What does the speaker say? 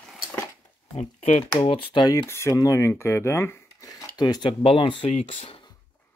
Вот это вот стоит все новенькое, да? То есть от баланса X.